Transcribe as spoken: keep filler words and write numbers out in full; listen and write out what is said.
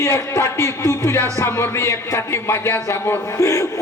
एक ताटी तू तुझ्या समोर, एक ताटी माझ्या समोर.